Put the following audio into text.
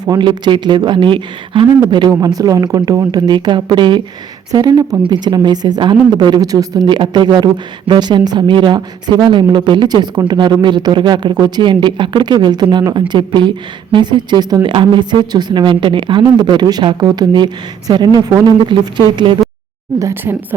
Phone lift చేయట్లేదు అని ఆనంద భైరవి మనసులో అనుకుంటూ ఉంటుంది. ఇక అప్పుడే శరణ్య పంపించిన మెసేజ్ ఆనంద భైరవి చూస్తుంది. అత్తయ్య గారు, దర్శన్ సమీర శివాలయంలో పెళ్లి చేసుకుంటున్నారు, మీరు త్వరగా అక్కడికి వచ్చేయండి, అక్కడికే వెళ్తున్నాను అని చెప్పి మెసేజ్ చేస్తుంది. ఆ మెసేజ్ చూసిన వెంటనే ఆనంద భైరవి షాక్ అవుతుంది. శరణ్య ఫోన్ ఎందుకు లిఫ్ట్ చేయట్లేదు? దర్శన్